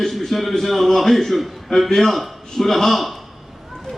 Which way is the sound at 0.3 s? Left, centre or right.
Centre.